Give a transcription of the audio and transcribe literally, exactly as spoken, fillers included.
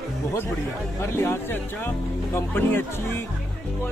बहुत बढ़िया, हर लिहाज से अच्छा, कंपनी अच्छी।